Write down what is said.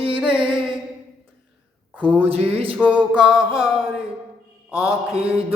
খুঁজিছ কাহারে আখি।